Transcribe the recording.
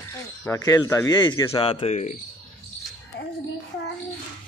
ना खेलता भी है इसके साथ।